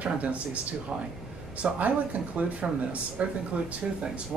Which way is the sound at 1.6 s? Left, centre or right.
Right.